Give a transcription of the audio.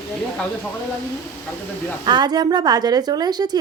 কালকে সকালে লাগিয়ে, কালকে। আজ আমরা বাজারে চলে এসেছি।